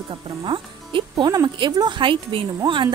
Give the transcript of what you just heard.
அதுக்கப்புறமா இப்போ நமக்கு எவ்வளோ ஹைட் வேணுமோ அந்த